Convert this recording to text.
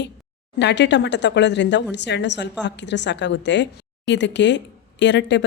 ನಾಟಿ ಟೊಮೆಟೊ ತಗೊಳ್ಳೋದ್ರಿಂದ ಹುಣಸೆಹಣ್ಣು ಸ್ವಲ್ಪ ಹಾಕಿದರೆ ಸಾಕಾಗುತ್ತೆ. ಇದಕ್ಕೆ 2 ಟೇಬಲ್.